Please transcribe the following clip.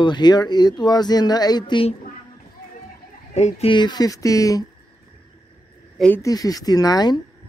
Over here it was in the 80, 80, 50, 8059.